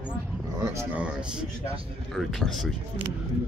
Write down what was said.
Oh, that's nice. Very classy.